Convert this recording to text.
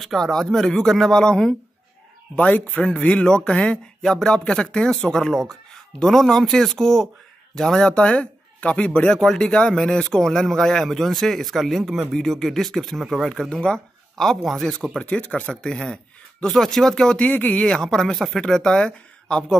नमस्कार, आज मैं रिव्यू करने वाला हूं bike front wheel lock कहें या फिर आप कह सकते हैं सोकर लॉक, दोनों नाम से इसको जाना जाता है। काफ़ी बढ़िया क्वालिटी का है। मैंने इसको ऑनलाइन मंगाया अमेजोन से। इसका लिंक मैं वीडियो के डिस्क्रिप्शन में प्रोवाइड कर दूंगा, आप वहां से इसको परचेज कर सकते हैं। दोस्तों अच्छी बात क्या होती है कि ये यहाँ पर हमेशा फिट रहता है, आपको।